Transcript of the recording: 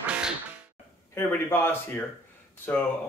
Hey everybody, Boz here. So I